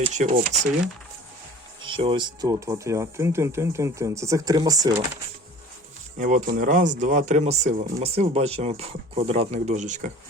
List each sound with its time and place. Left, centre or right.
0.0 s speech: right
1.8 s speech: centre
6.1 s speech: right